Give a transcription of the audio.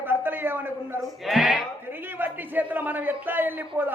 భర్తలు ఏమనుకున్నారు? తిరిగి వడ్డీ చేతులు మనం ఎట్లా వెళ్ళిపోదాం?